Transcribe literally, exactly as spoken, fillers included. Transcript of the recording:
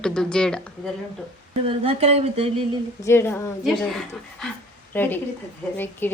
ಜೇಡ. ಇದರಲ್ಲಿ ಉಂಟು. ಬರುದು ಕೆಳಗೆ ಬಿತ್ತು, ಇಲ್ಲಿ ಇಲ್ಲಿ ಇಲ್ಲಿ. ಜೇಡ, ಹಾ, ಜೇಡ ರೆಡಿ. ಬೆಕ್ಕಿಡಿ.